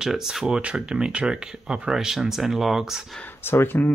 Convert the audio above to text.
It's for trigonometric operations and logs. So we can